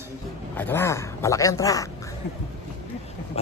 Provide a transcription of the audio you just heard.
Ay, ito na, malaki ang truck.